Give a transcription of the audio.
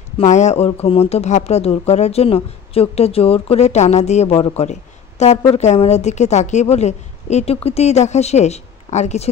মায়া ওর ঘুমন্ত ভাবটা দূর করার জন্য চোখটা জোর করে টানা দিয়ে বড় করে। তারপর ক্যামেরার দিকে তাকিয়ে বলে, এটুকুতেই দেখা শেষ? আর কিছু?